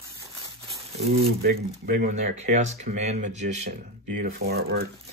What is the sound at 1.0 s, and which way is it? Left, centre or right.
Speech, right.